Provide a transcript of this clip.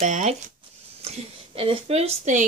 bag. And the first thing